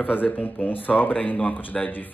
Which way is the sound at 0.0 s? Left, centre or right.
Left.